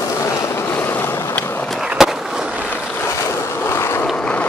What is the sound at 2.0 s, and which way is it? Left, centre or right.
Skateboard, centre.